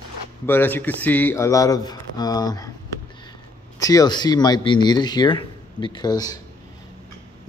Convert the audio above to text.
But as you can see, a lot of TLC might be needed here because